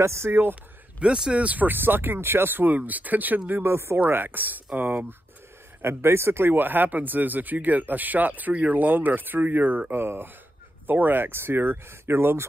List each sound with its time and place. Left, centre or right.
0.0 s speech: right
0.3 s speech: right
0.9 s speech: centre
1.4 s speech: right
3.6 s speech: right
4.1 s speech: right
5.8 s speech: right